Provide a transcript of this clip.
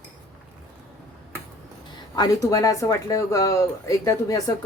आणि तुम्हाला असं वाटलं, एकदा तुम्ही असं.